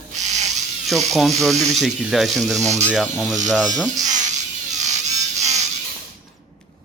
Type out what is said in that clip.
Çok kontrollü bir şekilde aşındırmamızı yapmamız lazım.